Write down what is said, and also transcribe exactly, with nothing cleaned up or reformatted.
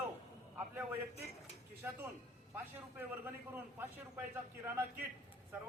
आपल्या वैयक्तिक खिशातून पाचशे रुपये वर्गणी करून पाचशे रुपयाचा किराणा किट सर्व.